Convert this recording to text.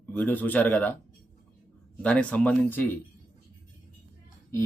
Video చూశారు కదా, దానికి సంబంధించి.